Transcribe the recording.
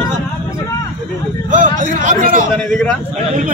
దగ్గర.